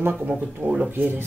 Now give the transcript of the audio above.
Como que tú lo quieres.